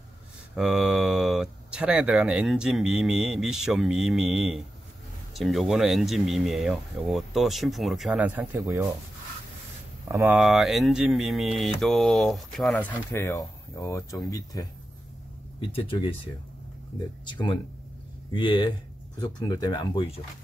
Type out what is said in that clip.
차량에 들어가는 엔진 미미, 미션 미미, 지금 요거는 엔진 미미예요. 요것도 신품으로 교환한 상태고요. 아마 엔진 미미도 교환한 상태예요. 요쪽 밑에 쪽에 있어요. 근데 지금은 위에 부속품들 때문에 안 보이죠.